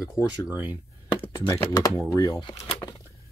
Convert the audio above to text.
The coarser grain to make it look more real.